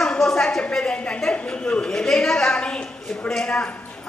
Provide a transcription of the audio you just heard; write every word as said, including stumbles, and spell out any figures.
ఇంకోసారి చెప్పేది ఏంటంటే, మీకు ఏదైనా కానీ ఎప్పుడైనా.